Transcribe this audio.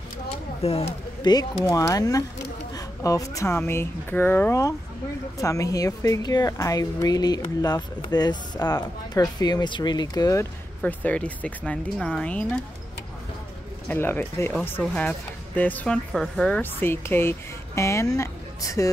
The big one of Tommy Girl, Tommy Hilfiger. I really love this perfume. It's really good for $36.99. I love it. They also have this one for her, CKN2.